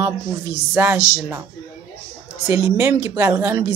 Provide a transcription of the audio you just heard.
Pou vizaj lan. Se li menm ki pral rann.